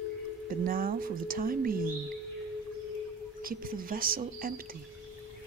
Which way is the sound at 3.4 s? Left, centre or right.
Right.